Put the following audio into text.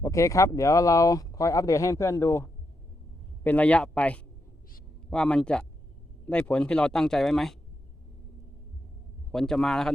โอเคครับ เดี๋ยวเราคอยอัปเดตให้เพื่อนดู เป็นระยะไป ว่ามันจะได้ผลที่เราตั้งใจไว้ไหม ผลจะมาแล้วครับ